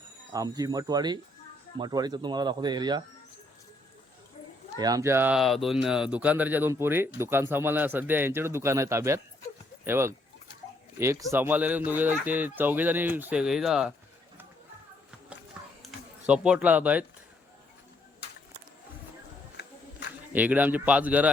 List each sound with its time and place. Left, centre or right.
0.3 s speech: centre
4.8 s speech: centre
15.8 s speech: centre
19.6 s a sound: left
20.3 s speech: centre